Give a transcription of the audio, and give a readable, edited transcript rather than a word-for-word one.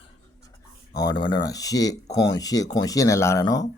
အော်ဒီမှာတော့8ခွန်8ခွန်8နဲ့လာတယ်နော်။